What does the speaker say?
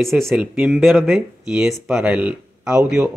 Ese es el pin verde y es para el audio.